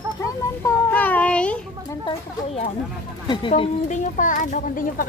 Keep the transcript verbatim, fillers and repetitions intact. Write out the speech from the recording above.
Hi, Mentor! Hi! Mentor ko po yan. Kung hindi nyo pa, ano, kung hindi nyo pa.